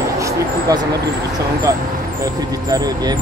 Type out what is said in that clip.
İşləyib pul qazana bilmirik ki, onun da kreditləri ödəyək.